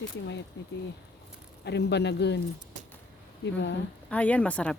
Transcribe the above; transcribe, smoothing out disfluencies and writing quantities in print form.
Ti mayat ni ti arimbanagan. Di ba? Ah, yan, masarap.